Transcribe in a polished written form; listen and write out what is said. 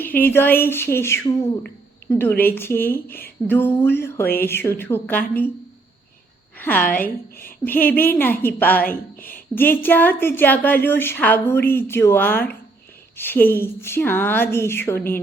হৃদয়ে সে সুর দুলেছে দুল হয়ে শুধু কানে। হায়, ভেবে নাহি পাই, যে চাঁদ জাগালো সাগরে জোয়ার, সেই চাঁদই শোনে।